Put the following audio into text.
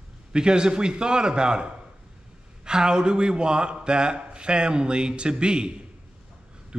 Because if we thought about it, how do we want that family to be? Do